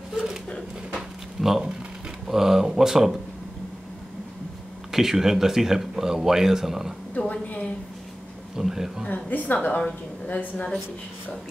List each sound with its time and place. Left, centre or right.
0.9 s a sound: centre
2.2 s speech: centre
4.9 s speech: centre
7.2 s a sound: left
8.5 s speech: centre
9.1 s a woman's voice: left